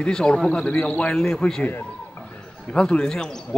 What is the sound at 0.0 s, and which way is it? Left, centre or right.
A man's voice, centre.